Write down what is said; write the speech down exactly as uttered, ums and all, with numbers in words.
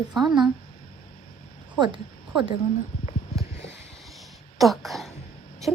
Івана. Ходи, ходи вона. Так.